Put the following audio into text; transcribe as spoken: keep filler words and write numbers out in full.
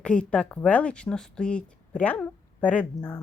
Який так велично стоїть прямо перед нами.